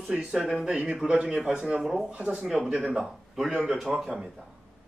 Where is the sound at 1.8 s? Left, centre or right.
Centre.